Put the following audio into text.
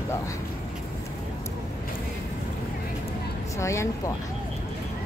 Go. So, ayan po.